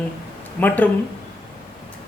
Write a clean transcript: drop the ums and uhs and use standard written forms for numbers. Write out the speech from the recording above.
மற்றும்.